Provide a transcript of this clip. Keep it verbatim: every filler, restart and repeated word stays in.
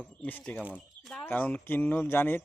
মিষ্টি কেমন, কারণ কিন্নু জানি।